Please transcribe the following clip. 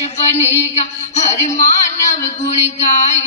बनेगा, हर मानव गुण गाए।